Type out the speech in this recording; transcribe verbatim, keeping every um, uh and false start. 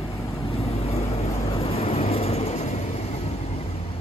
(no speech)